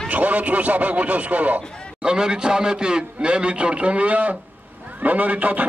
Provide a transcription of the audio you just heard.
ჩხოროწყუს საფეხბურთო სკოლა. ნომერი 13 ნელი წურწუმია, ნომერი 14.